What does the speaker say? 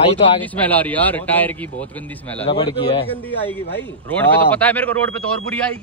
भाई तो आगे स्मेल आ रही है यार, टायर की बहुत गंदी स्मेल आ रही है। रबड़ की है। गंदी आएगी भाई। रोड पे तो पता है मेरे को, रोड पे तो और बुरी आएगी।